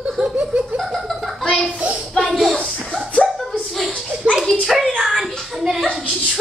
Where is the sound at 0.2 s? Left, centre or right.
Right.